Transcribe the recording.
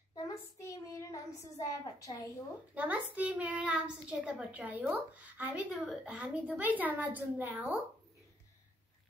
नमस्ते, मेरो नाम सुजया भट्टराई हो। नमस्ते, मेरो नाम सुचेता भट्टराई हो। हामी दुवैजना जुम्ला हो।